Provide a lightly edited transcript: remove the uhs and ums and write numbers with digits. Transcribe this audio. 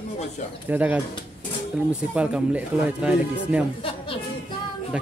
Te da ka municipal kam leh kloi trai da ki snem. Da.